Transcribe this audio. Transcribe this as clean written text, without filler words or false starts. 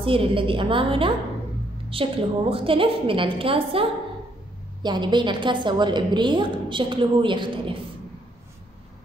العصير الذي أمامنا شكله مختلف من الكاسة، يعني بين الكاسة والإبريق شكله يختلف.